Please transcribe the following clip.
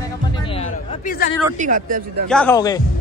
Pizza नहीं, रोटी खाते हैं सीधा। क्या खाओगे?